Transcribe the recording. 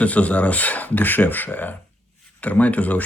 Це зараз дешевше. Тримайте.